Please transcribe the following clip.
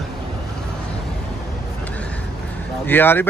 ये आरिफ।